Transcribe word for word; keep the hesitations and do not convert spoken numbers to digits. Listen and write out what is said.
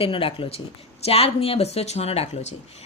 તેનો દાખલો છે. ચાર ગુણ્યા બસો છનો દાખલો છે.